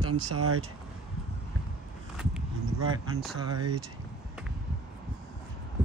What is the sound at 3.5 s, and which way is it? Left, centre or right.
Speech, right.